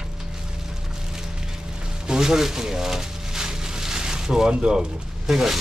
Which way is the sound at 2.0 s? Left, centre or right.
Centre.